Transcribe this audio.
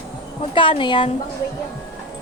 Magkano yan?